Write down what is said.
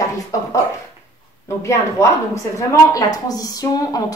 Arrive hop hop, donc bien droit. Donc c'est vraiment la transition entre.